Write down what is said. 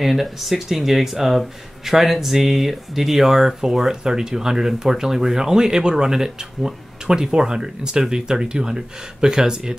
And 16 gigs of TridentZ DDR4 3200. Unfortunately, we are only able to run it at 2400 instead of the 3200 because it